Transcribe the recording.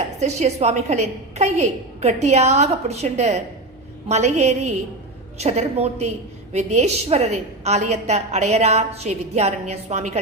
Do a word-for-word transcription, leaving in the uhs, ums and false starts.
சிஷ்ய சுவாமிகளின் கையை கட்டியாக பிடிச்சுண்டு மலையேறி சதுர்மூர்த்தி வித்யேஸ்வரரின் ஆலயத்தை அடையறார் ஸ்ரீ வித்யாரண்ய சுவாமிகள்.